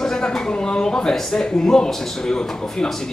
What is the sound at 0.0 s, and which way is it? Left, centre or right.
A man's voice, centre.